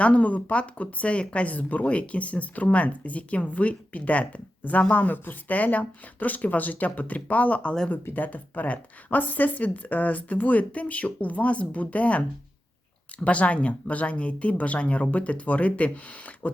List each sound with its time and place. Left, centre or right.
0.0 s speech: left
9.0 s speech: left
13.2 s speech: left